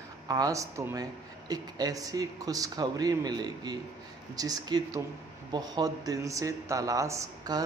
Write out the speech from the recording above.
आज तुम्हें एक ऐसी खुशखबरी मिलेगी जिसकी तुम बहुत दिन से तलाश कर।